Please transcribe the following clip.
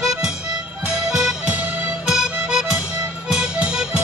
(no speech)